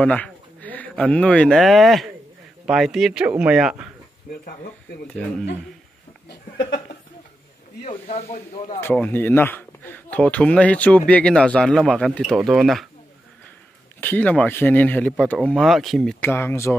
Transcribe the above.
Na an nuin e pai ti teuh mai a tian thawh hnihna thawh thumna hi chu biakin ah zan lamah kan ti tawh dawn a khi lamah khianin helipad a awm a khi mi tlang zawl.